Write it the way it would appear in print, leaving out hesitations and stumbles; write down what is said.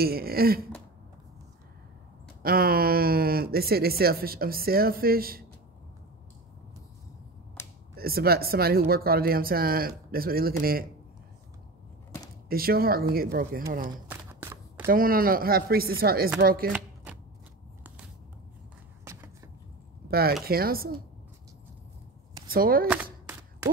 Yeah. They said they're selfish. I'm selfish. It's about somebody who work all the damn time. That's what they're looking at. Is your heart gonna get broken? Hold on. Someone on the high priestess heart is broken by Cancer? Taurus?